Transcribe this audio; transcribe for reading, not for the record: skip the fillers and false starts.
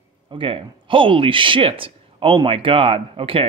Okay. Holy shit! Oh my god. Okay.